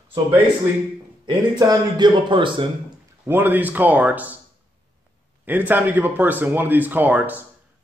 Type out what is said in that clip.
So basically, anytime you give a person one of these cards,